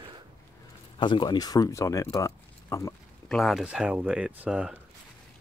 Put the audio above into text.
Hasn't got any fruits on it, but I'm glad as hell that it's